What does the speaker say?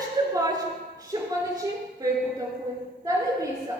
Ж ти бачив, що паничі пику товкли. Та не бійся.